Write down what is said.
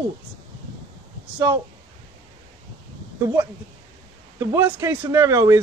So the worst case scenario is